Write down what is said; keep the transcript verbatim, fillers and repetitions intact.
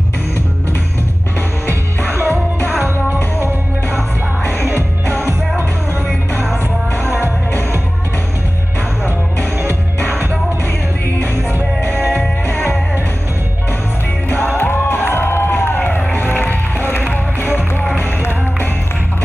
How long, how long will I fly? And separate my side. I don't, I don't believe it's fair. Still my hopes on I ever. Doesn't want to part down.